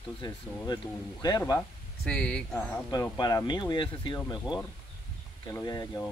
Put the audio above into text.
Entonces, o de tu mujer, ¿va? Sí, claro. Ajá, pero para mí hubiese sido mejor que lo hubiera llevado.